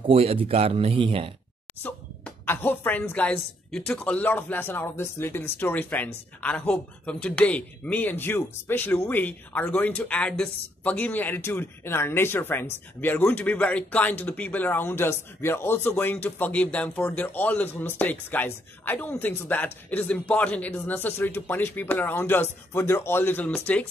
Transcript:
कोई अधिकार नहीं है। So I hope, friends, guys, you took a lot of lesson out of this little story, friends. And I hope from today, me and you, especially we, are going to add this forgiving attitude in our nature, friends. We are going to be very kind to the people around us. We are also going to forgive them for their all little mistakes, guys. I don't think so that it is important, it is necessary to punish people around us for their all little mistakes.